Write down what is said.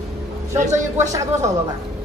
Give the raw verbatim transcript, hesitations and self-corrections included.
像这一锅下多少，老板？